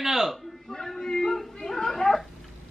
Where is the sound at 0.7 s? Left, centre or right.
Centre.